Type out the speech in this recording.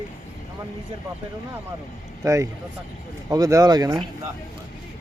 আমার নিজের বাপেরও না, আমারও না। তাই ওকে দেওয়া লাগে না।